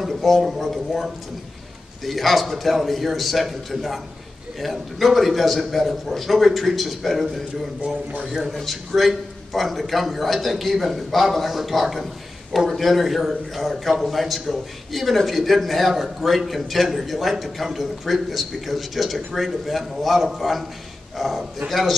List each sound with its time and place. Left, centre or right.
0.0 s a sound: centre
0.4 s a man's voice: centre
8.3 s a man's voice: centre